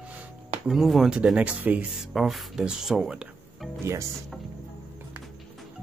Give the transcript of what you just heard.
We move on to the next phase of the sword. Yes.